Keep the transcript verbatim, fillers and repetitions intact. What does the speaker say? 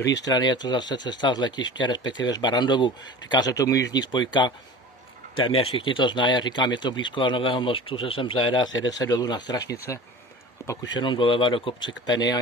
Druhé strany je to zase cesta z letiště, respektive z Barrandovu. Říká se tomu jižní spojka, téměř všichni to znají, a říkám, je to blízko Lanového mostu, se sem zajede a sjede se dolů na Strašnice a pak už jenom doleva do kopce k Penny. A